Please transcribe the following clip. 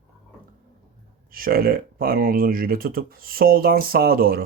Şöyle parmağımızın ucuyla tutup soldan sağa doğru.